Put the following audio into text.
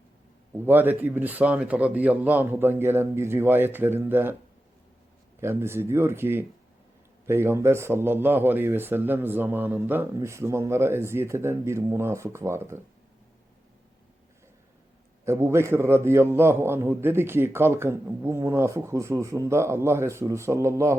Ubadet İbni Samit radıyallahu anhu'dan gelen bir rivayetlerinde kendisi diyor ki, Peygamber sallallahu aleyhi ve sellem zamanında Müslümanlara eziyet eden bir münafık vardı. Ebu Bekir radıyallahu anhu dedi ki, kalkın bu münafık hususunda Allah Resulü sallallahu